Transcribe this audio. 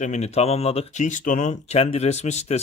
İşlemini tamamladık. Kingston'un kendi resmi sitesi.